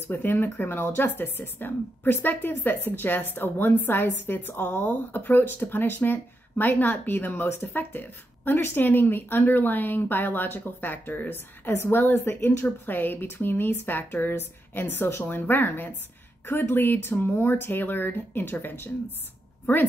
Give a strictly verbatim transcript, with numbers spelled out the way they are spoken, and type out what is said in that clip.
Within the criminal justice system. Perspectives that suggest a one-size-fits-all approach to punishment might not be the most effective. Understanding the underlying biological factors, as well as the interplay between these factors and social environments, could lead to more tailored interventions. For instance,